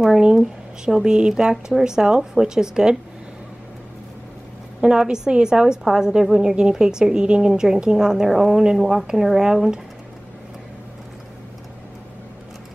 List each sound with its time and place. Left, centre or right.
0.2 s a sound: centre
0.9 s a woman's voice: centre
4.8 s a woman's voice: centre